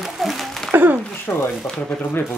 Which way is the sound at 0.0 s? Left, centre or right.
Centre.